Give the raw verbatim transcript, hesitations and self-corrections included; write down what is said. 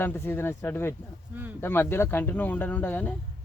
అంత సీజన్ వచ్చేటట్టు పెట్టిన. అంటే మధ్యలో కంటిన్యూ ఉండను ఉండగానే.